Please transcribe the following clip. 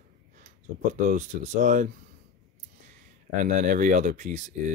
So put those to the side. And then every other piece